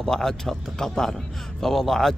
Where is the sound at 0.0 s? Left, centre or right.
Centre.